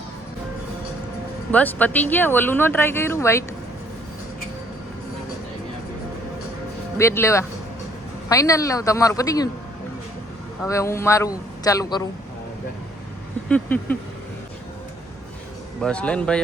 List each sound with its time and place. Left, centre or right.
1.5 s speech: centre
7.0 s speech: centre
10.7 s speech: centre
13.5 s speech: centre
15.8 s speech: centre